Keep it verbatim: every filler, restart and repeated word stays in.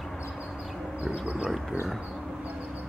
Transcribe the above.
There's one right there.